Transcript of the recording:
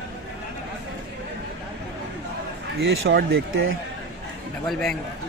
ये शॉट देखते हैं। Double bang.